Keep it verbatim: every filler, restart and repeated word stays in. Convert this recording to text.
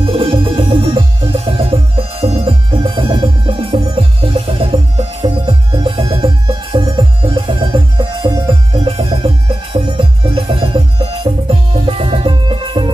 (no speech)